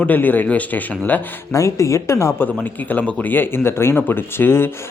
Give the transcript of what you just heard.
Delhi railway ஸ்டேஷனில் night 8:40 மணிக்கு கிளம்பக்கூடிய இந்த ட்ரெயினை பிடிச்சி.